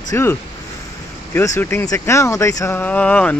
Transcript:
छु। त्यो सुटिङ चाहिँ कहाँ हुँदैछ?